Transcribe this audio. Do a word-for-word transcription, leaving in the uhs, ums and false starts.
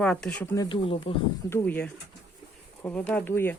Щоб не дуло, бо дує. Холода дує.